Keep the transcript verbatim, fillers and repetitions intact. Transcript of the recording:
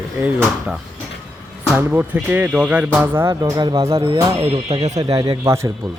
এই রোডটা সাইনবোর্ড থেকে ডগার বাজার, ডগার বাজার হইয়া এই রোডটা গেছে ডাইরেক্ট বাঁশের পুল।